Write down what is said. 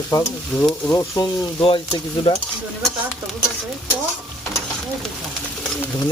সব রসুন দেওয়া হয়েছে কিছুটা। ধনে।